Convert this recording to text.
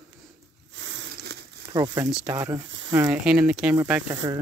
Girlfriend's daughter. Alright, handing the camera back to her.